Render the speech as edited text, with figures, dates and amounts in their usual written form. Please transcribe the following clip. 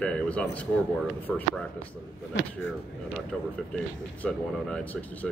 It was on the scoreboard of the first practice the next year on October 15th. It said 109-66.